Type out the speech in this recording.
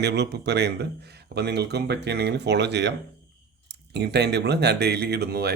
Table prepare ചെയ്യുന്നത്. അപ്പോൾ നിങ്ങൾക്കും പറ്റിയിട്ടുണ്ടെങ്കിൽ ഫോളോ ചെയ്യാം. ഈ ടൈം ടേബിൾ ഞാൻ ഡെയിലി ഇടുന്നതായിരിക്കും.